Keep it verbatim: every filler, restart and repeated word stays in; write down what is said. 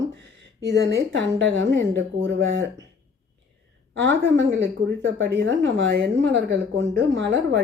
இதனை தண்டகம் என்று கூறுவர். ஆகமங்களை குறித்தபடி தான் நம்ம எண்மலர்கள் கொண்டு மலர்.